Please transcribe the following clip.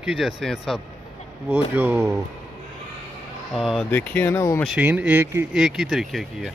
ही जैसे हैं सब। वो जो देखिए ना, वो मशीन एक ही तरीके की है।